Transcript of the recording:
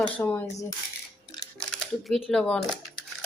সময় যে একটু বিট লবণ।